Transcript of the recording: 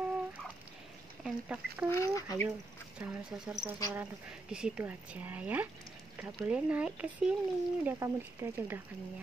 Entokku, ayo jangan sosor-sosoran tuh, di situ aja ya. Gak boleh naik ke sini. Udah kamu di situ aja, udah kenyang.